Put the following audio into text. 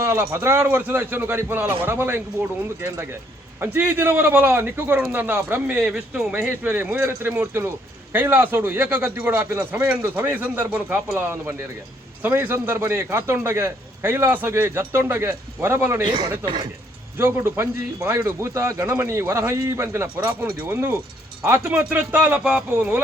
16 ವರ್ಷದ ಇಷ್ಟನು ಕರಿಪುನಾಲ ವರಬಲ ಎಂಕು ಬೋಡು ಒಂದು ಕೇಂಡಗೆ. ಅಂಚೀ ದಿನ ವರಬಲ ನಿಕ್ಕುಗೊರನ್ನ ಬ್ರಹ್ಮೆ ವಿಷ್ಣು ಮಹೇಶ್ವರಿ ಮೂಯರ ತ್ರಿಮೂರ್ತಿಲು ಕೈಲಾಸೋಡು ಏಕಗದ್ದಿಗೊಡಾಪಿನ ಸಮಯಂಡು ಸಮಯ ಸಂದರ್ಭನು ಕಾಪಲ ಅಂದು ಬಂಡೇರಿಗೆ. ಸಮಯ ಸಂದರ್ಭನೇ ಕಾತೊಂಡಗೆ ಕೈಲಾಸಗೆ ಜತ್ತೊಂಡಗೆ ವರಬಲನೇ ಪಡೆತೊಂಡಗೆ. ಜೋಗುಡು ಪಂಜಿ ಮಾಯುಡು ಭೂತ ಗಣಮಣಿ ವರಹೈ ಬಂದಿನ ಪುರಾಪನು ಒಂದು ಆತ್ಮತ್ರತ್ತಾಲ ಪಾಪವು.